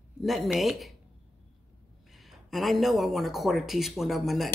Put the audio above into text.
Nutmeg. And I know I want a quarter teaspoon of my nutmeg.